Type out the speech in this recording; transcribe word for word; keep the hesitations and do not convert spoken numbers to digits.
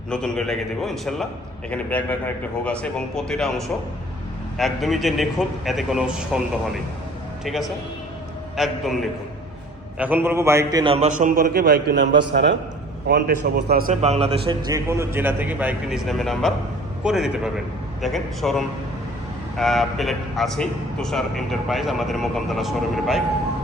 নতুন করে লাগিয়ে দেবো ইনশাল্লাহ। এখানে ব্যাগ রাখার একটা হুক আছে এবং প্রতিটা অংশ একদমই যে নিখুঁত, এতে কোনো সন্দেহ নেই, ঠিক আছে, একদম নিখুঁত। এখন বলবো বাইকটির নাম্বার সম্পর্কে। বাইকটির নাম্বার ছাড়া অন টেস্ট অবস্থা আছে। বাংলাদেশের যে কোনো জেলা থেকে বাইকটি নিজ নামে নাম্বার করে নিতে পারবেন। দেখেন, শোরুম প্লেট আছেই, তুষার এন্টারপ্রাইজ, আমাদের মোকামতলা শোরুমের বাইক।